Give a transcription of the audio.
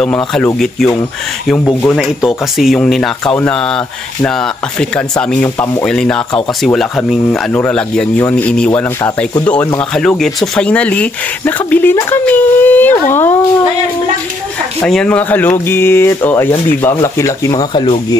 Mga kalugit, yung bugo na ito kasi yung ninakaw na African sa amin yung palm oil, ninakaw kasi wala kaming ano ralagyan yun, iniwan ng tatay ko doon, mga kalugit. So finally, nakabili na kami. Wow! Ayan, mga kalugit. Oh, ayan, di ba? Ang laki-laki, mga kalugit.